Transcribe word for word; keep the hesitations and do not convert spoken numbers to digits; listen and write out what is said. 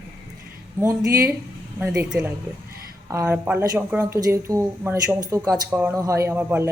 মন দিয়ে মানে দেখতে লাগবে। আর পার্লার সংক্রান্ত যেহেতু মানে সমস্ত কাজ করানো হয় আমার পার্লার।